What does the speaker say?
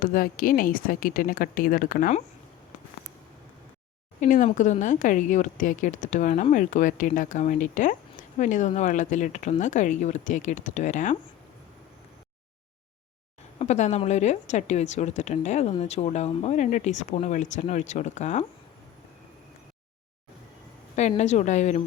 ചെറുതാക്കി നൈസാക്കിയിട്ട് തന്നെ കട്ട് ചെയ്തെടുക്കണം. ഇനി നമുക്കിതൊന്ന് കഴുകി വൃത്തിയാക്കി എടുത്തിട്ട് വേണം മെഴുക്ക് പുരട്ടി ഉണ്ടാക്കാൻ വേണ്ടിയിട്ട്. അപ്പോൾ ഇനി ഇതൊന്ന് വെള്ളത്തിലിട്ടിട്ടൊന്ന് കഴുകി വൃത്തിയാക്കി എടുത്തിട്ട് വരാം. അപ്പോൾ അതാ നമ്മളൊരു ചട്ടി വെച്ച് കൊടുത്തിട്ടുണ്ട്. അതൊന്ന് ചൂടാകുമ്പോൾ 2 ടീസ്പൂണ് വെളിച്ചെണ്ണ ഒഴിച്ചു കൊടുക്കാം. അപ്പോൾ എണ്ണ ചൂടായി വരുമ്പോൾ